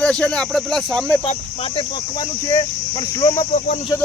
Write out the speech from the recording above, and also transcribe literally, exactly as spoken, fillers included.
રહેશે અને આપણે પેલા સામે પાટે પકવાનું છે, પણ સ્લોમાં પકવાનું છે.